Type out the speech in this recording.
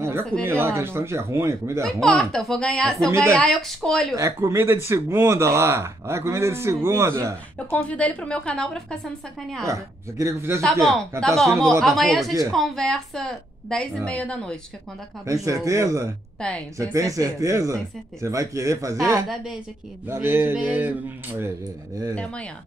Não, já comi lá, que restaurante é ruim, a comida é ruim. Não importa, eu vou ganhar. Se eu ganhar, eu que escolho. É comida de segunda lá. Lá é comida de segunda. Eu convido ele pro meu canal pra ficar sendo sacaneado. Ué, você queria que eu fizesse o quê? Tá bom, tá bom, amor. Amanhã a gente conversa 10:30 da noite, que é quando acaba o jogo. Tem certeza? Tenho. Você tem certeza? Tenho certeza. Você vai querer fazer? Tá, dá beijo aqui. Dá beijo, beijo. Beijo. Até amanhã.